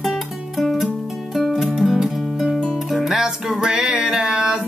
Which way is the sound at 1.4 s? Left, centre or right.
Centre.